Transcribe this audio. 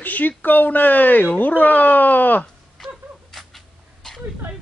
Šikovnej, hurá!